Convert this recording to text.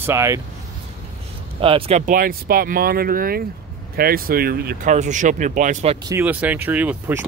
Side. It's got blind spot monitoring. Okay, so your cars will show up in your blind spot. Keyless entry with push